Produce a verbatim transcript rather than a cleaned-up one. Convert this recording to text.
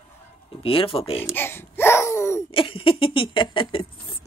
Beautiful baby. Yes.